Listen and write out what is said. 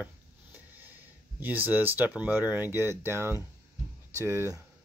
Use the stepper motor and get it down to